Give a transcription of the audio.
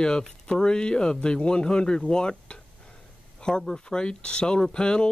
Of three of the 100 watt Harbor Freight solar panels.